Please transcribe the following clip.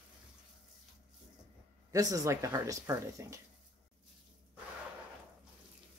This is like the hardest part, I think.